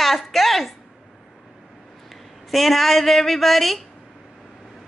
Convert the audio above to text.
Askers. Saying hi to everybody.